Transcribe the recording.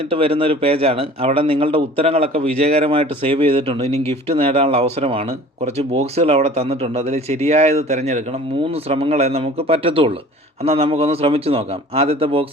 എന്നിട്ട് വരുന്നൊരു പേജാണ്. അവിടെ നിങ്ങളുടെ ഉത്തരങ്ങളൊക്കെ വിജയകരമായിട്ട് സേവ് ചെയ്തിട്ടുണ്ട്. ഇനി ഗിഫ്റ്റ് നേടാനുള്ള അവസരമാണ്. കുറച്ച് ബോക്സുകൾ അവിടെ തന്നിട്ടുണ്ട്. അതിൽ ശരിയായത് തിരഞ്ഞെടുക്കണം. 3 ശ്രമങ്ങളെ നമുക്ക് പറ്റത്തുള്ളൂ. എന്നാൽ നമുക്കൊന്ന് ശ്രമിച്ചു നോക്കാം. ആദ്യത്തെ ബോക്സ്.